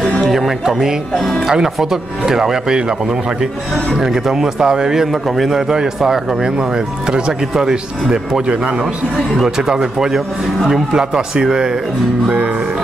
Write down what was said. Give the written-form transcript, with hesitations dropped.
Y yo me comí, hay una foto que la voy a pedir, la pondremos aquí, en el que todo el mundo estaba bebiendo, comiendo de todo, y yo estaba comiéndome tres yakitoris de pollo enanos, brochetas de pollo y un plato así de